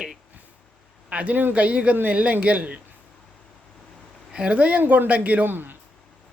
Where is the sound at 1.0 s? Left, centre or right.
Right.